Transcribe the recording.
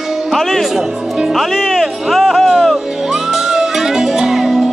Ali! Ali! Oh!